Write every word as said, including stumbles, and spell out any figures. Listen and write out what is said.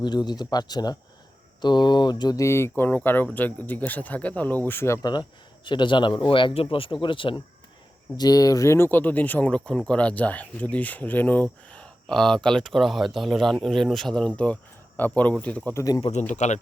Video দিতে পারছি না। তো যদি কোনো কারো জিজ্ঞাসা থাকে তাহলে অবশ্যই আপনারা সেটা জানাবেন। ও একজন প্রশ্ন করেছেন যে রেণু কতদিন সংরক্ষণ করা যায়? যদি রেণু কালেক্ট করা হয় তাহলে রেণু সাধারণত পরবর্তীতে কতদিন পর্যন্ত কালেক্ট।